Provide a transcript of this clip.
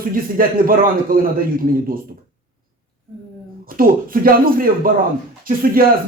Судді сидять не барани, коли надають мені доступ? Хто? Суддя Ануфрієв баран чи суддя?